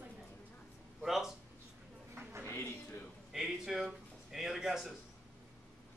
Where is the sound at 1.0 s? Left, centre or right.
Centre.